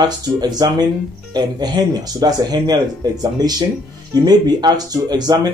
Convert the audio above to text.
Asked to examine a hernia, so that's a hernial examination. You may be asked to examine